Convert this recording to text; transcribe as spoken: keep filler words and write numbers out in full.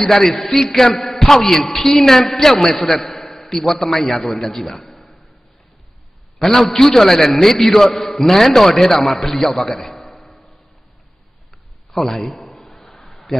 သားတွေ စီကံဖောက်ရင် ထီးနန်းပြောက်မယ်ဆိုတဲ့ တီဘောတမိုင်းရာဇဝင်ပြန်ကြည့်ပါ။ ဘယ်လောက်ကျူးကျော်လိုက်လဲ။ နေပြီးတော့ နန်းတော်တဲတောင်မှ ဗလီရောက်သွားခဲ့တယ် ဟုတ်လား။ ပြန်